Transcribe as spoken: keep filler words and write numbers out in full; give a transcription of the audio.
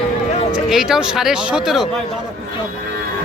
আচ্ছা, এইটাও সাড়ে সতেরো।